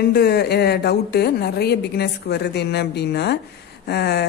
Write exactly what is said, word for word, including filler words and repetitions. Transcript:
ரெண்டு டவுட்டு நிறைய பிகினர்ஸ்க்கு வர்றது என்ன அப்படின்னா,